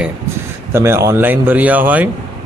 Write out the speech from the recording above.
તમે ઓનલાઈન ભર્યા હોય.